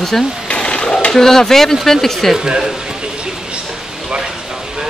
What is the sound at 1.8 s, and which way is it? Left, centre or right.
Speech, centre.